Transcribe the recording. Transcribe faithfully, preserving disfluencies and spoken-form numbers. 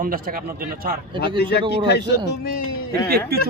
পঞ্চাশ টাকা আপনার জন্য ছাড়। ভাতিজা, কি খাইছো তুমি? একটু একটু।